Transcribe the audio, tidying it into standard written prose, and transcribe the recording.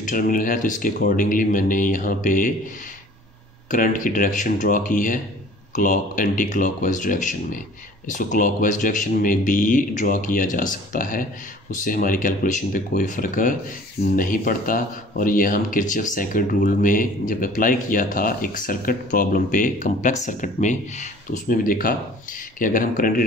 Terminal है, तो इसके अकॉर्डिंगली मैंने यहाँ पे करंट की डायरेक्शन ड्रॉ की है anti clockwise direction में। इसको क्लॉकवाइज डायरेक्शन में भी ड्रॉ किया जा सकता है, उससे हमारी कैलकुलेशन पे कोई फ़र्क नहीं पड़ता। और ये हम Kirchhoff second rule में जब अप्लाई किया था एक सर्किट प्रॉब्लम पे, कम्प्लेक्स सर्किट में, तो उसमें भी देखा कि अगर हम करंट।